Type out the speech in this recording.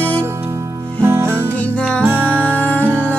Ang hinala.